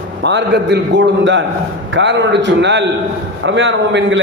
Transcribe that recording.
மார்க்கத்தில் கூடும் தான். காரணம் என்று சொன்னால் அருமையான முஃமின்களே,